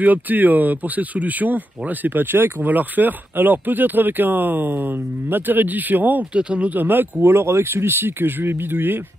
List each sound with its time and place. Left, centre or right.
0.0 s speech: right